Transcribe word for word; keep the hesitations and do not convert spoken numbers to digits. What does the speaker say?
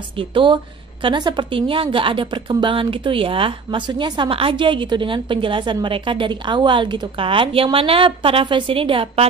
Gitu, karena sepertinya nggak ada perkembangan gitu ya. Maksudnya sama aja gitu dengan penjelasan mereka dari awal gitu kan. Yang mana para fans ini dapat.